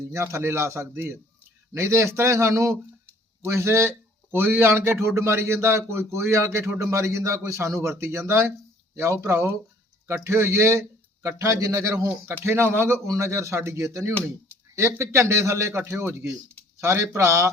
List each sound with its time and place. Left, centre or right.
0.0 s a man's voice: right